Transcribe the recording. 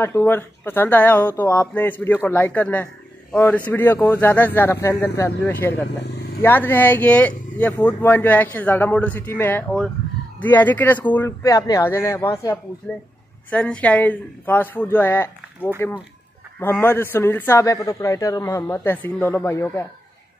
Tour पसंद आया हो तो आपने इस वीडियो को लाइक करना है और इस वीडियो को ज़्यादा से ज़्यादा friends and family में शेयर करना है। याद रहे ये फूड पॉइंट जो है शहजादा मॉडल सिटी में है और दी एजुकेटर स्कूल पे आपने आ जाना है, वहाँ से आप पूछ लें। Sunshine fast food जो है वो कि मोहम्मद सुनील साहब है प्रोपराइटर और मोहम्मद तहसीन दोनों भाइयों का।